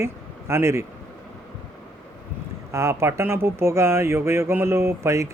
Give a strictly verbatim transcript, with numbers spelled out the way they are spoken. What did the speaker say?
అనిరి. ఆ పట్టణపు పొగ యుగయుగములు పైకి.